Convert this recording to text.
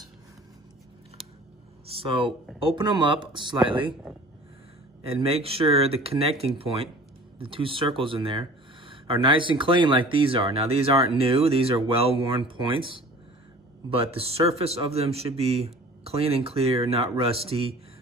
So open them up slightly and make sure the connecting point, the two circles in there, are nice and clean like these are. Now these aren't new, these are well-worn points, but the surface of them should be clean and clear, not rusty.